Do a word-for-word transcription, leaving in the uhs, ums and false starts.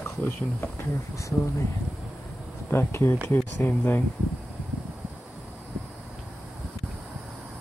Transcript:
Collision repair facility. Back here too, same thing.